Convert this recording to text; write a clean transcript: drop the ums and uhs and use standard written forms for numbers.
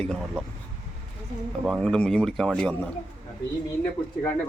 വെള്ളം. അപ്പോൾ അങ്ങോട്ട് മീൻ പിടിക്കാൻ വേണ്ടി വന്നതാണ്. അപ്പൊ ഈ മീനിനെ പിടിച്ചുകാണ്ട്.